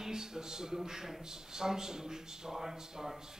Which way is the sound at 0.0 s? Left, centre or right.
Centre.